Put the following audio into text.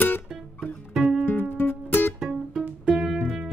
(no speech)